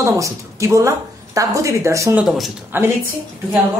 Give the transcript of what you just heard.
শূন্যতম সূত্র। কি বললাম? তাপগতিবিদ্যার শূন্যতম সূত্র। আমি লিখছি, একটু খেয়াল করো।